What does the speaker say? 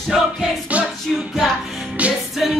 Showcase what you got. Yes, tonight.